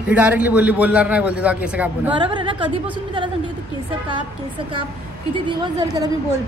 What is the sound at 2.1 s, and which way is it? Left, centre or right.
Speech, centre.